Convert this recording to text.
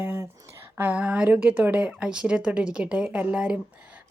ആരോഗ്യത്തോടെ ഐശ്വര്യത്തോടെ ഇരിക്കട്ടെ എല്ലാവരും.